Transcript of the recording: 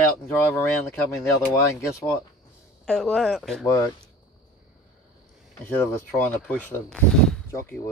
Out and drive around and come in the other way, and guess what? It worked. It worked. Instead of us trying to push the jockey wheel.